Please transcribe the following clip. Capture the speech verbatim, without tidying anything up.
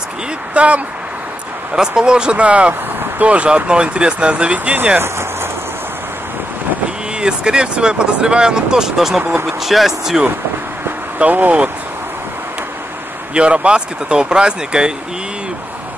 И там расположено тоже одно интересное заведение. И, скорее всего, я подозреваю, оно тоже должно было быть частью того вот Евробаскета, того праздника. И